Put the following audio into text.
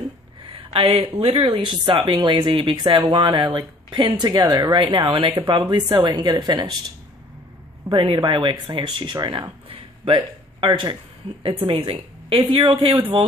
I literally should stop being lazy because I have Lana like pinned together right now and I could probably sew it and get it finished. But I need to buy a wig because my hair's too short now. But Archer, it's amazing. If you're okay with